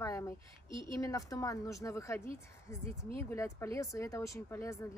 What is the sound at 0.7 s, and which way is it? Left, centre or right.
Speech, centre.